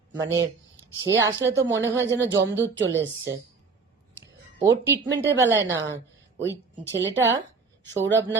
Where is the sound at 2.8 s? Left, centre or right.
Right.